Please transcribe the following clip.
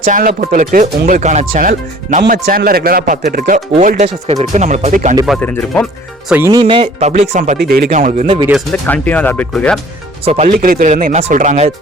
சேனலை பொறுத்தளவுக்கு உங்களுக்கான சேனல். நம்ம சேனலை ரெகுலராக பார்த்துட்டு இருக்க ஓல்டு சப்ஸ்கிரைபருக்கு நம்மளை பற்றி கண்டிப்பாக தெரிஞ்சிருக்கும். ஸோ இனிமே பப்ளிக் எக்ஸாம் பற்றி டெய்லிக்கும் உங்களுக்கு வந்து வீடியோஸ் வந்து கண்டினியூ அப்டேட் கொடுக்குறேன். ஸோ பள்ளிக்கல்வித்துறையிலேருந்து என்ன சொல்கிறாங்க,